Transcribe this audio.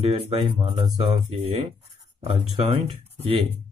Divide by modulus of A adjoint A.